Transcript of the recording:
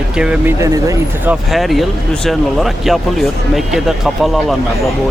Mekke ve Medine'de itikaf her yıl düzenli olarak yapılıyor. Mekke'de kapalı alanlarda bu.